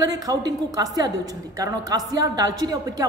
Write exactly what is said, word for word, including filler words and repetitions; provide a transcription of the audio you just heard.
ଖାଉଟିଙ୍କୁ କାଶିଆ ଦେଉଛନ୍ତି, କାରଣ କାଶିଆ ଡାଲଚିନି ଅପେକ୍ଷା।